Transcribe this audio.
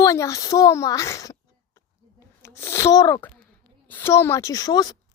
Соня, сома. 47 чи 6.